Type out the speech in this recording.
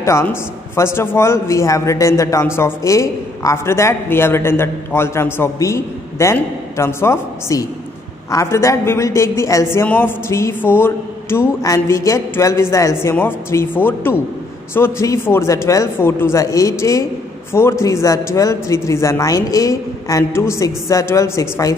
Terms. First of all, we have written the terms of A. After that, we have written the all terms of B, then terms of C. After that, we will take the LCM of 3, 4, 2 and we get 12 is the LCM of 3, 4, 2. So 3 4s are 12, 4 2s are 8a, 4 3s are 12, 3 3s are 9a, and 2 6s are 12, 6 5.